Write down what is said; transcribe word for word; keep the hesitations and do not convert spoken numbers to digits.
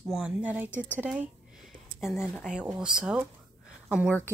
One that I did today. And then I also, I'm working.